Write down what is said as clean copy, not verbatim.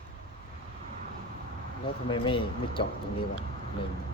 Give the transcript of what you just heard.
แล้วทำไมไม่เจาะตรงนี้วะหนึ่ง